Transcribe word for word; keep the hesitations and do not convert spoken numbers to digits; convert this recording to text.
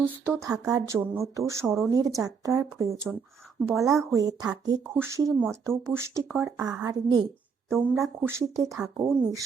সুস্থ থাকার জন্য তো স্মরণের যাত্রার প্রয়োজন। বলা হয়ে থাকে, খুশির মতো পুষ্টিকর আহার নেই। তোমরা খুশিতে থাকো।